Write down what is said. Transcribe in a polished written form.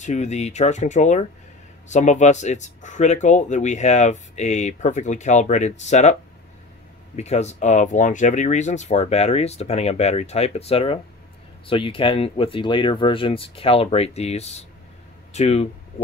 To the charge controller. Some of us, it's critical that we have a perfectly calibrated setup because of longevity reasons for our batteries, depending on battery type, etc. So you can, with the later versions, calibrate these to